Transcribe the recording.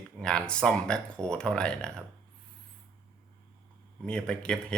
งานซ่อมแบ็คโฮเท่าไหร่นะครับ มีไปเก็บเห็ด